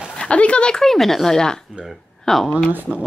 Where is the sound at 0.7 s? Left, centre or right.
Centre.